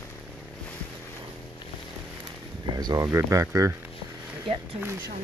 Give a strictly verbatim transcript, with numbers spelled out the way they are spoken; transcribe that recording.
You guys all good back there? Yep, till you show.